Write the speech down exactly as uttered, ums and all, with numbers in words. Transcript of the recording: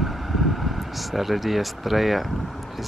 Serra de Estrela.